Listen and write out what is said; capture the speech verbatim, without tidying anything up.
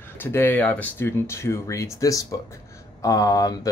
Today I have a student who reads this book on the